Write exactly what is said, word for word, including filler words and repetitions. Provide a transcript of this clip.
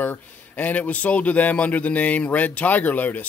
And it was sold to them under the name Red Tiger Lotus.